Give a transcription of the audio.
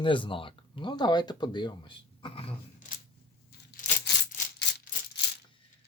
Не знак. Ну, давайте подивимось.